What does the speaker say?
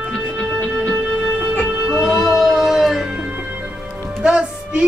Ой, да.